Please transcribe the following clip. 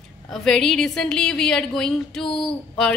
Very recently we are going to